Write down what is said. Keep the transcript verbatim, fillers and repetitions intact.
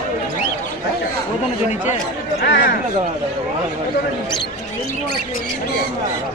নিচে।